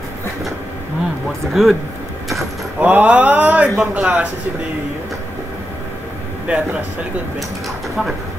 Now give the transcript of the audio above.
What's good? Ay, ibang klase si Deo. Hindi, atras. Sa likod, be. Bakit?